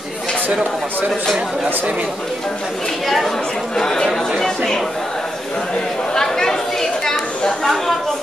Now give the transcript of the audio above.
0,06 a 6.000. Acá el Z, vamos a